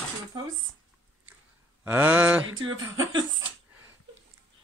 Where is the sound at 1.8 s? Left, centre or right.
Centre.